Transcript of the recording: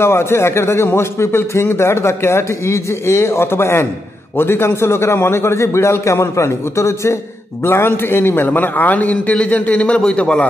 দেওয়া আছে একের দাগে most people think that the cat is a অথবা অ্যান। অধিকাংশ লোকেরা মনে করে যে বিড়াল কেমন প্রাণী? উত্তর হচ্ছে ব্লান্ট অ্যানিম্যাল, মানে আনইন্টেলিজেন্ট অ্যানিম্যাল বইতে বলা।